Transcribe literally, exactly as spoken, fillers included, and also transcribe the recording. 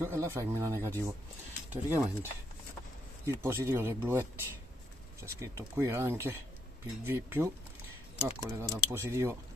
E la femmina negativo. Teoricamente il positivo dei bluetti, c'è scritto qui anche P V più, va collegato al positivo.